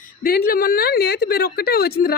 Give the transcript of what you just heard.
దీంట్లో మొన్న నేతి బీర ఒక్కటే వచ్చింది.